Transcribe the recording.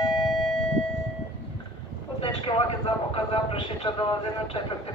Putnički vlak iz Zaboka Zaprešića dolazi na četvrti.